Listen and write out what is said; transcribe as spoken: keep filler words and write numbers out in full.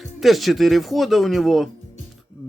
Теж чотири входа у нього.